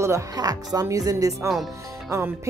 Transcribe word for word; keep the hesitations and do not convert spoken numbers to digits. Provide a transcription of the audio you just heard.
Little hack. So I'm using this um um.